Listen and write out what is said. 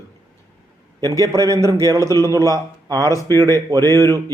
NK Premachandran കേരളത്തിൽ നിന്നുള്ള RSPയുടെ ഒരേയൊരു